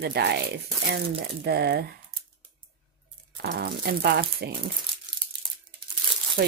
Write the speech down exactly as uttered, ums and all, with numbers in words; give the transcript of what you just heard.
the dies and the um, embossing. So